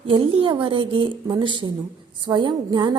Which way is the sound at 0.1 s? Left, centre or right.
Right.